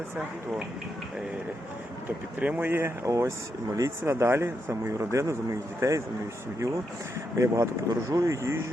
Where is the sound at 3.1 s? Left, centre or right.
Right.